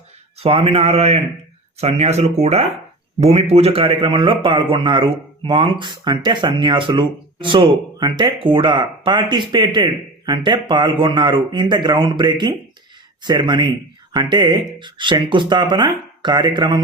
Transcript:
స్వామినారాయణ్ సన్యాసులు కూడా భూమి పూజ కార్యక్రమంలో పాల్గొన్నారు. మాంక్స్ అంటే సన్యాసులు, సో అంటే కూడా, పార్టిసిపేటెడ్ అంటే పాల్గొన్నారు, in the ground breaking ceremony అంటే శంకుస్థాపన కార్యక్రమం.